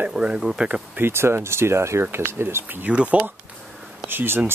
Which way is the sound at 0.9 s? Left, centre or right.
Right.